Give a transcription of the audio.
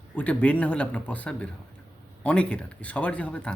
ওইটা বের না হলে আপনার প্রস্রাব বের হবে না। অনেকের আর কি, সবার যে হবে তা।